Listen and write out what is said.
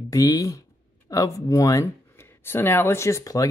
B of 1. So now let's just plug